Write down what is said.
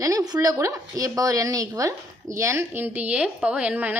இல்லைன்னா ஃபுல்லாக கூட a power n equal n into a power n minus.